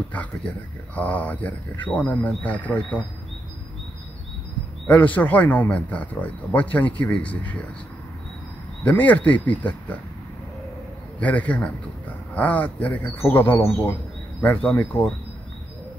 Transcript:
Tudták a gyerekek. Á, gyerekek, soha nem ment át rajta. Először Haynau ment át rajta, Batthyány kivégzéséhez. De miért építette? Gyerekek nem tudták. Hát, gyerekek, fogadalomból, mert amikor